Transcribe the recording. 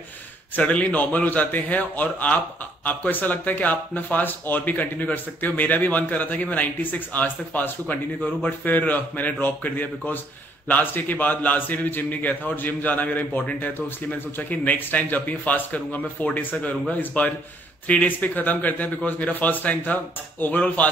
Suddenly normal हो जाते हैं और आपको ऐसा लगता है कि आप अपना फास्ट और भी कंटिन्यू कर सकते हो। मेरा भी मन कर रहा था कि मैं 96 आवर्स तक फास्ट को कंटिन्यू करूं, बट फिर मैंने ड्रॉप कर दिया because last day के बाद लास्ट डे भी जिम नहीं गया था और जिम जाना मेरा इंपॉर्टेंट है, तो इसलिए मैंने सोचा कि नेक्स्ट टाइम जब भी फास्ट करूंगा मैं 4 डेज का करूंगा। इस बार 3 डेज पे खत्म करते हैं because मेरा फर्स्ट टाइम था। Overall fast.